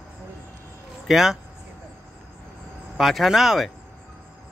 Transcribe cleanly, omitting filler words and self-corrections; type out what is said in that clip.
ક્યાં પાછા ના આવે?